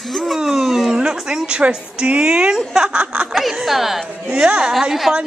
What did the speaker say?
Looks interesting. Great fun. Yeah, how you find